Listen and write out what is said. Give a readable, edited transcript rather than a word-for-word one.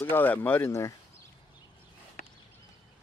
Look at all that mud in there.